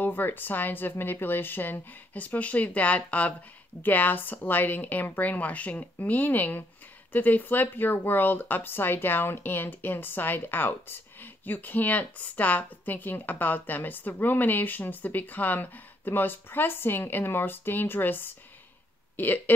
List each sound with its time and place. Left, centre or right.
0.0 s speech: left